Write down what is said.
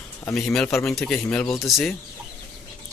আমি হিমেল ফার্মিং থেকে হিমেল বলতেছি।